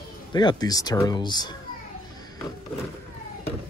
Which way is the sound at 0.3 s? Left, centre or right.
Centre.